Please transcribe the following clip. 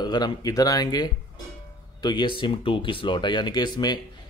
अगर हम इधर आएंगे तो ये सिम 2 की स्लॉट है, यानी कि इसमें।